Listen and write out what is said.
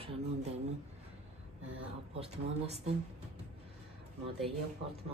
هنون در آپارتمان هستن. ما در این آپارتمان.